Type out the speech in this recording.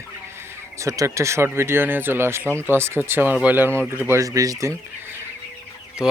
ছোট্ট একটা short video নিয়ে চলে আসলাম। তো আজকে হচ্ছে আমার ব্রয়লার মুরগির বয়স 20 দিন। তো